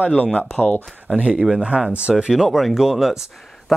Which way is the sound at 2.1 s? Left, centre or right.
Centre.